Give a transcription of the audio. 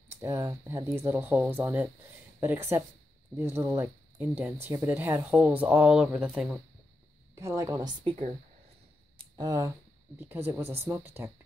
It had these little holes on it, but except these little like indents here, but it had holes all over the thing, kind of like on a speaker, because it was a smoke detector.